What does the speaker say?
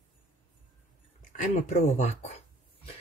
Ajmo prvo ovako.